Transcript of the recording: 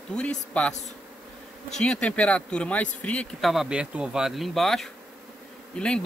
E espaço. Tinha temperatura mais fria, que estava aberto o ovário ali embaixo. E lá embaixo.